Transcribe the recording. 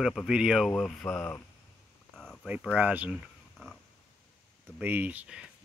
Put up a video of vaporizing the bees.